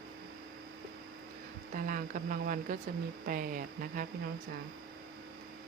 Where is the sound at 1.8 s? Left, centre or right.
Right.